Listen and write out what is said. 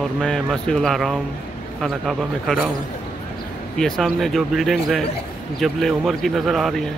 और मैं मस्जिद हराम खाना काबा में खड़ा हूँ। ये सामने जो बिल्डिंग्स हैं जबल उमर की नज़र आ रही हैं।